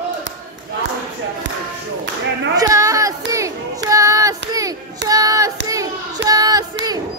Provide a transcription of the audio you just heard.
Chelsea! Chelsea! Chelsea! Chelsea!